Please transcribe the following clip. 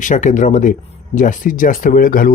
परीक्षा केंद्रामध्ये जास्तीत जास्त वेळ घालवू.